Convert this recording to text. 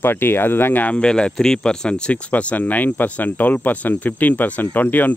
Party அதுதாங்க ஆம்வேல 3%, 6%, 9%, 12%, 15%, 21.